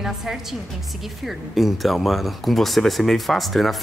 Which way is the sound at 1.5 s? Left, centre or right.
Centre.